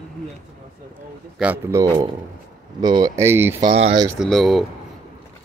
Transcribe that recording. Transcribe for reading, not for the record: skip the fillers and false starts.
Got the little A5s, the little.